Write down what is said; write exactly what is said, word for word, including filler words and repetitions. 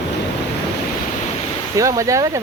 સેવા મજા આવે કે?